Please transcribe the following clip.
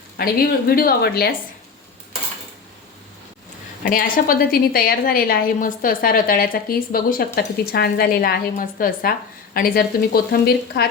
आणि व्हिडिओ आवडल्यास. आणि अशा पद्धतीने तयार झालेला आहे मस्त असा रताळ्याचा किस. बघू शकता किती छान झालेला आहे मस्त असा. आणि जर तुम्ही कोथिंबीर खात